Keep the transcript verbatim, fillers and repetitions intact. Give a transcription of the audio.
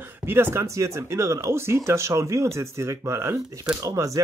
Wie das Ganze jetzt im Inneren aussieht, das schauen wir uns jetzt direkt mal an. Ich bin auch mal sehr